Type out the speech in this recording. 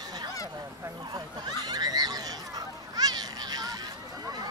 さっきから逮捕された時と同じ。